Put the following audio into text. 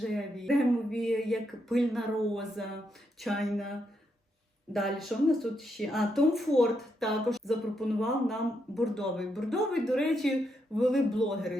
Кремові, як пильна роза, чайна. Далі, що в нас тут ще? А, Том Форд також запропонував нам бордовий. Бордовий, до речі, вели блогери.